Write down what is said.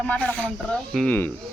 మాట్లాడుకుని ఉంటారు.